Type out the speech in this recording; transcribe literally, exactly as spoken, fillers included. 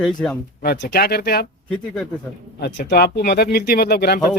यही से हम। अच्छा, क्या करते हैं आप? खेती करते सर। अच्छा, तो आपको मदद मिलती है मतलब ग्राम पंचायत?